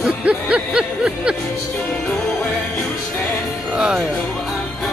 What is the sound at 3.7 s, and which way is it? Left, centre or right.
Music, centre.